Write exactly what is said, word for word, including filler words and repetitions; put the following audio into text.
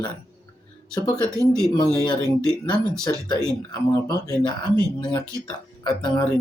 Sapagkat hindi mangyayaring di namin salitain ang mga bagay na aming nangakita at nangarinig.